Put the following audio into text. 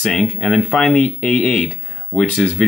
Sync, and then finally A8, which is